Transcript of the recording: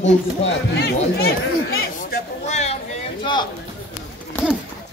Move your body, people. Amen. Step around, hands up.